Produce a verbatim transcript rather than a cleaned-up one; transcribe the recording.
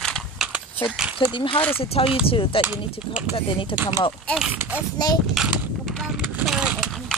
佢佢點？How does it tell you to that you need to come, that they need to come out? If if they.